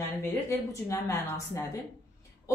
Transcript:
Verir. Deyir, bu cümlənin mənası nədir?